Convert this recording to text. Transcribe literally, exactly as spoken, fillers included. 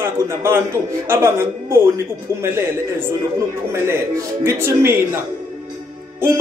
Sakho nabantu abangakuboni uphumelele ezweni, ufuna ukuphumelela. Ngithi mina.